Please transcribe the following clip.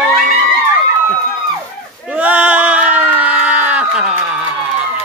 Wah!